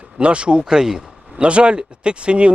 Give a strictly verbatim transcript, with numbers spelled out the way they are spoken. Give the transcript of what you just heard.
Нашу Україну. На жаль, тих синів.